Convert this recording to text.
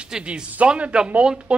Die Sonne, der Mond und